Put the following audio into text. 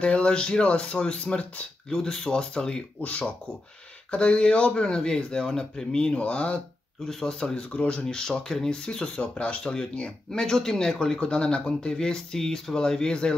Da je lažirala svoju smrt, ljudi su ostali u šoku. Kada je objavljena vijest da je ona preminula, ljudi su ostali zgroženi, šokirani, svi su se opraštali od nje. Međutim, nekoliko dana nakon te vijesti isplivala je vijest da je